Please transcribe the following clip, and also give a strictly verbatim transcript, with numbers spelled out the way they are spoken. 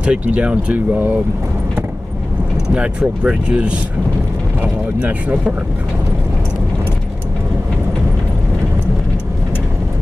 Take me down to um, Natural Bridges uh, National Park.